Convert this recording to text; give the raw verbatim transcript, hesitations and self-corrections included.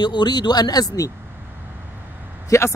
أريد أن أزني. في.